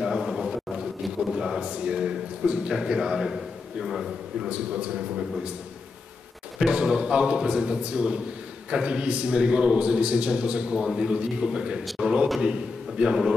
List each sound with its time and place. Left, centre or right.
0.0 s a sound: centre
1.3 s a man's voice: centre
4.5 s a man's voice: right
6.6 s a man's voice: centre